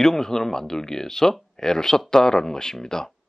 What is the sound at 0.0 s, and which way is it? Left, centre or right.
Speech, centre.